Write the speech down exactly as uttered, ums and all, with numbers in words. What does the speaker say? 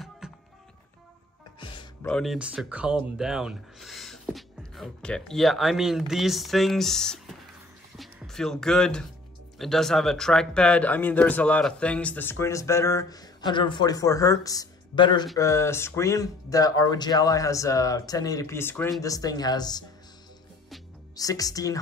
Bro needs to calm down. Okay, yeah, I mean, these things feel good. It does have a trackpad. I mean, there's a lot of things. The screen is better, hundred forty-four hertz, better uh, screen. The R O G Ally has a ten eighty p screen. This thing has sixteen